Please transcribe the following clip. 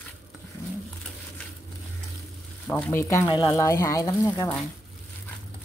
Bột mì căn này là lợi hại lắm nha các bạn.